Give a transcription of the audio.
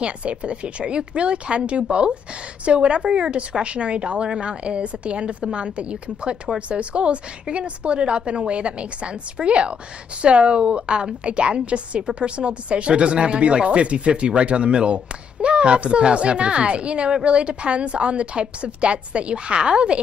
Can't save for the future. You really can do both. So whatever your discretionary dollar amount is at the end of the month that you can put towards those goals, you're going to split it up in a way that makes sense for you. So again, just super personal decision. So it doesn't have to be like 50-50 right down the middle. No, half for the past, half for the future. You know, it really depends on the types of debts that you have.